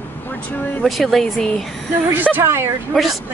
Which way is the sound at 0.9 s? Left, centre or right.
Centre.